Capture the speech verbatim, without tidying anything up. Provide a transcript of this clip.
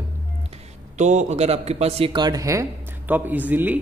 तो अगर आपके पास ये कार्ड है तो आप इजीली।